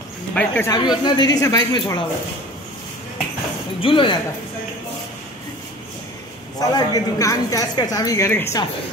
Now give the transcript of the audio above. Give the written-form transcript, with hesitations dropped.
Bike का चाबी उतना देरी से बाइक में छोड़ा हुआ, जुल हो जाता साला। दुकान कैश का चाबी, घर का चाबी।